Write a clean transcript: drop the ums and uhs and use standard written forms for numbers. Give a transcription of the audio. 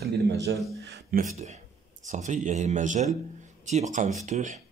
المجال مفتوح. صافي، يعني المجال تيبقى مفتوح.